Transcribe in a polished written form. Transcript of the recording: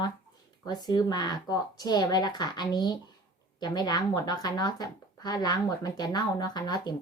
ก็ซื้อมาก็แช่ไว้แล้วค่ะ อันนี้ จะไม่ล้างหมดเนาะค่ะเนาะ ถ้าล้างหมดมันจะเน่าเนาะค่ะเนาะ ติ๋ม